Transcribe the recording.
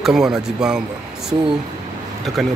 Kama wanajibamba. So nataka ni.